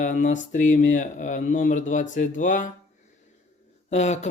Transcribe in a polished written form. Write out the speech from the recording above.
На стрімі номер 22.